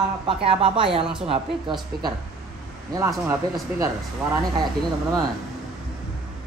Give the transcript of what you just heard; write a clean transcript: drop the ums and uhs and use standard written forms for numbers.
pakai apa-apa ya, langsung HP ke speaker. Ini langsung HP ke speaker. Suaranya kayak gini teman-teman.